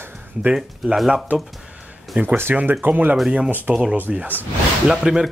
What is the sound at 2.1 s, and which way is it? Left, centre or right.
Speech, right.